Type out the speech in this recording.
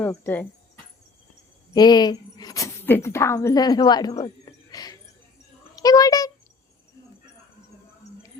बघतोय. ए, तिथे थांबलं, वाट बघ. ए गोल्डन.